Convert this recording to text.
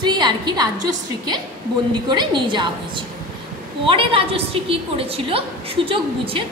আর কি রাজশ্রীকে বন্দি করে নিয়ে যাওয়া হয়েছিল। পরে রাজশ্রী কী করেছিল, সুযোগ বুঝে।